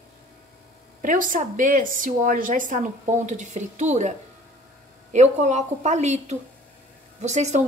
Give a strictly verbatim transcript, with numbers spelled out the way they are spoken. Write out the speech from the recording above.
Para eu saber se o óleo já está no ponto de fritura, eu coloco o palito. Vocês estão